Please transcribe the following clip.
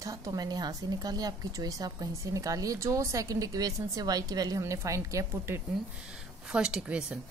था तो मैंने यहाँ से निकाली, आपकी चॉइस आप कहीं से निकालिए। जो सेकंड इक्वेशन से y की वैल्यू हमने फाइंड किया, put it in first equation.